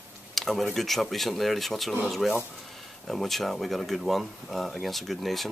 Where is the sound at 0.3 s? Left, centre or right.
Centre.